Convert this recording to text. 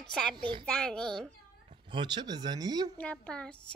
پاچه بزنیم. پاچه بزنیم؟ نه پاچه.